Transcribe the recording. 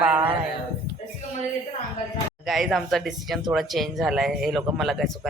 Guys, आमचा decision थोडा change झाला आहे. हे लोक मला काय सुका.